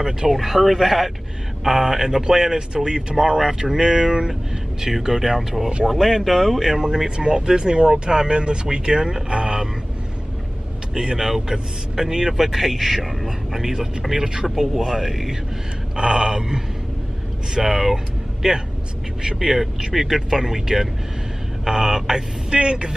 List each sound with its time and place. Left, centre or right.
0.3 s a man's voice: centre
4.3 s speech: centre
11.0 s speech: centre
16.0 s speech: centre
19.6 s speech: centre
22.5 s speech: right